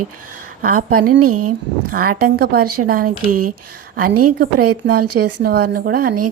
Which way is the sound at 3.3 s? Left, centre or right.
Right.